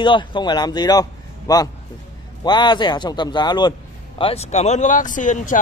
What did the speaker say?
Thôi, không phải làm gì đâu. Vâng, quá rẻ trong tầm giá luôn. Đấy, cảm ơn các bác, xin chào.